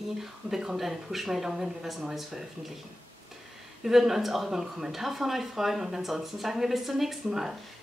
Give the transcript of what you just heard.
Und bekommt eine Push-Meldung, wenn wir was Neues veröffentlichen. Wir würden uns auch über einen Kommentar von euch freuen und ansonsten sagen wir bis zum nächsten Mal.